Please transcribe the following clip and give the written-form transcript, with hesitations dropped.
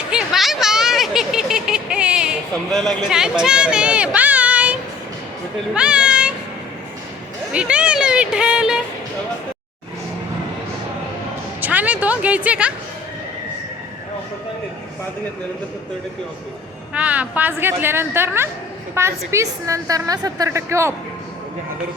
Bye bye. समजायला लागले. छान छान आहे. Bye bye. Vitthal Vitthal. छान आहे तो. घ्यायचे का? ऑफर चांगली आहे. पाच घेतल्यानंतर 70% ऑफ आहे. हा, पाच घेतल्यानंतर ना, पाच पीस नंतर ना 70% ऑफ. म्हणजे 1000.